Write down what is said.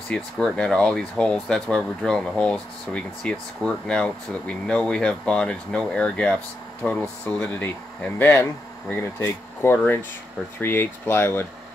See it squirting out of all these holes. That's why we're drilling the holes, so we can see it squirting out, so that we know we have bondage, no air gaps, total solidity. And then we're going to take 1/4 inch or 3/8 plywood.